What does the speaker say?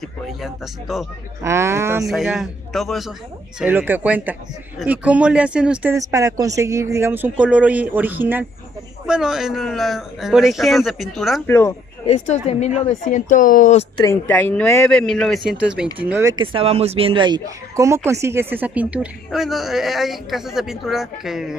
Tipo de llantas y todo. Ah, Entonces, mira. Ahí, todo eso es lo que cuenta. ¿Y cómo le hacen ustedes para conseguir, digamos, un color original? Bueno, en Por las casas de pintura. Ejemplo, estos de 1939, 1929 que estábamos viendo ahí. ¿Cómo consigues esa pintura? Bueno, hay casas de pintura que